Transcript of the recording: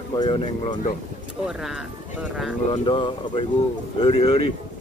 Kaya ning Londo. Ora, ora. Ning Londo apa iku hari-hari.